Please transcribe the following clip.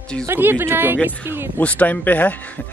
चीज़ को बीत चुके होंगे उस टाइम पे है।